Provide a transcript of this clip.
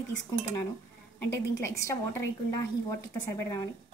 తీసుకుంటున్నాను. అంటే దీంట్లో ఎక్స్ట్రా వాటర్ వేయకుండా ఈ వాటర్తో సరిపెడదామని.